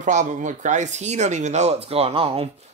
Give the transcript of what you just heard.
Problem with Christ. He don't even know what's going on.